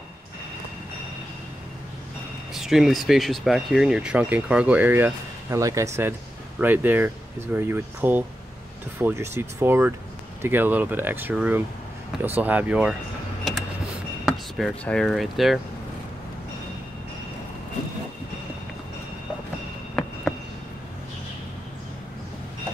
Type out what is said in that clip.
Extremely spacious back here in your trunk and cargo area, and like I said, right there is where you would pull to fold your seats forward to get a little bit of extra room. You also have your spare tire right there.